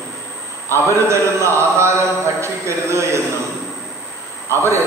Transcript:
അവർ തരുന്ന ആഹാരം ഭക്ഷിക്കരുത് എന്നും. അവരെ.